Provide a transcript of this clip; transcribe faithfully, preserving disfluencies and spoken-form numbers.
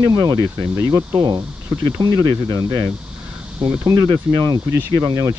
모양으로 되어 있어야 됩니다. 이것도 솔직히 톱니로 되어 있어야 되는데 톱니로 됐으면 굳이 시계 방향을.